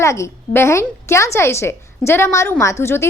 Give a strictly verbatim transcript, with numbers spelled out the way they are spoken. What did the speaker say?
લાગી, બહેન, ક્યાં જાય છે? જરા મારું માથું જોતી.